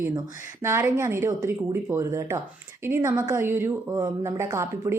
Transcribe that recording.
ചെയ്യുന്നു. നാരങ്ങ നീര് ഒത്തിരി കൂടി പോരുത് കേട്ടോ. ഇനി നമുക്ക് ഈ ഒരു നമ്മുടെ കാപ്പിപ്പൊടി.